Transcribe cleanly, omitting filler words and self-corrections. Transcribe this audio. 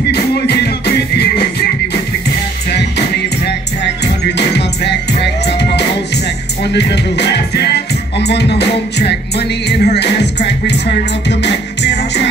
Boys in a 50. See me with the cat back, playing backpack, hundreds in my backpack, drop a whole sack on another lap. I'm on the home track, money in her ass crack, return of the Mac. Man, I'm trying.